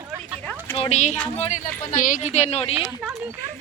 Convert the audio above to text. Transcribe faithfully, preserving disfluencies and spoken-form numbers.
ನೋಡಿ ಹೇಗಿದೆ ನೋಡಿ.